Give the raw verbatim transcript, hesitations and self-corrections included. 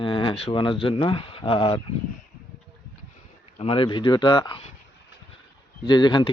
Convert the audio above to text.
শুকানোর জন্য। আর আমার এই ভিডিওটা যে যেখান থেকে।